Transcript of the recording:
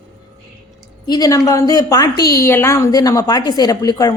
இது நம்ம வந்து பாட்டி எல்லாம் வந்து நம்ம பாட்டி செய்கிற புளிக்குழம்பு.